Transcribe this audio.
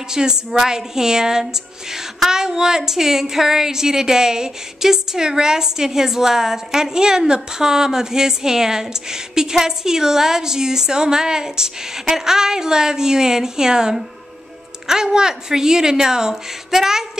Righteous right hand. I want to encourage you today just to rest in His love and in the palm of His hand, because He loves you so much and I love you in Him. I want for you to know that I